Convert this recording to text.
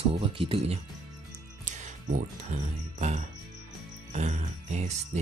Số và ký tự nhé. 1 2 3 A S D.